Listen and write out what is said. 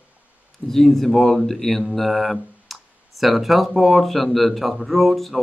genes involved in cellular transports and transport routes, and